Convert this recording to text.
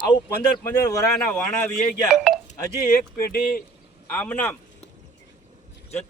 આવું 15-15 વરાના વાણા વીએ ગયા, હજી એક પેઢી આમનામ જતી.